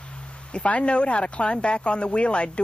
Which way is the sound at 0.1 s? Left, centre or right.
Left.